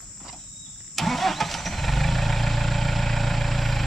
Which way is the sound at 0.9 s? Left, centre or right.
Centre.